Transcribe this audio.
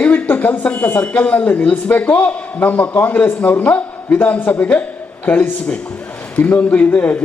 ದಯವಿಟ್ಟು ಕಲ್ಸಂಕ ಸರ್ಕಲ್ನಲ್ಲೇ ನಿಲ್ಲಿಸಬೇಕು, ನಮ್ಮ ಕಾಂಗ್ರೆಸ್ನವ್ರನ್ನ ವಿಧಾನಸಭೆಗೆ ಕಳಿಸಬೇಕು. ಇನ್ನೊಂದು ಇದೆ.